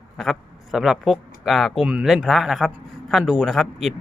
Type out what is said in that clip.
นะครับสำหรับพวกกลุ่มเล่นพระนะครับ ท่านดูนะครับอิฐ